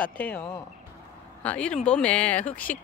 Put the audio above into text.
같아요. 아, 이른 봄에 흑식.